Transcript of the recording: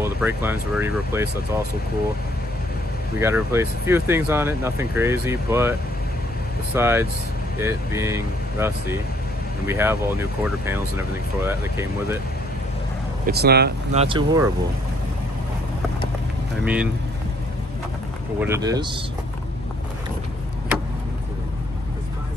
The brake lines were already replaced. That's also cool. We got to replace a few things on it, nothing crazy, but besides it being rusty, and we have all new quarter panels and everything for that that came with it, it's not too horrible. I mean, for what it is.